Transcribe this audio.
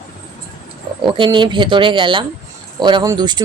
ওকে নিয়ে ভেতরে গেলাম, ওরকম দুষ্টু।